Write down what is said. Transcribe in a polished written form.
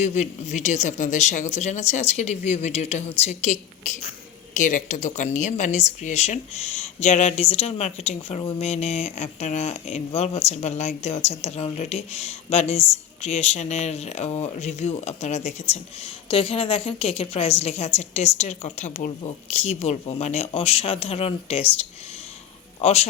ভিডিওতে আপনাদের স্বাগত জানাচ্ছি। আজকের রিভিউ ভিডিওটা হচ্ছে কেকের একটা দোকান নিয়ে, বানিস ক্রিয়েশন। যারা digital marketing for উইমেনে আপনারা ইনভলভ আছেন বা লাইক দেওয়া আছেন, তারা অলরেডি বানিস ক্রিয়েশনের রিভিউ আপনারা দেখেছেন। তো এখানে দেখেন কেকের প্রাইস লেখা আছে। টেস্টের কথা বলবো কি বলবো, মানে অসাধারণ টেস্ট।